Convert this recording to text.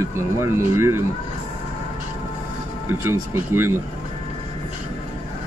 Нормально, уверенно. Причем спокойно.